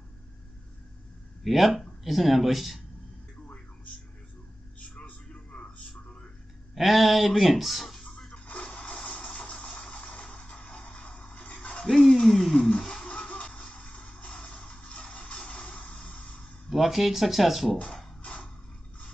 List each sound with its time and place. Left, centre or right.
1.4 s speech: centre
4.9 s a sound: left
6.7 s speech: centre
8.3 s music: centre
10.0 s vehicle: centre
10.8 s music: centre
11.1 s a sound: left
11.8 s speech: centre
12.8 s music: centre; by 14.6 s left
14.7 s a sound: left
15.9 s music: left
16.6 s speech: centre